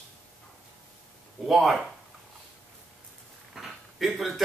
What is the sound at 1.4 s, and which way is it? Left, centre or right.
Speech, centre.